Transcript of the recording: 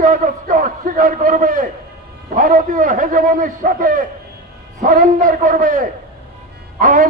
আগস্টকে অস্বীকার করবে, ভারতীয় হেজেমনির সাথে সারেন্ডার করবে।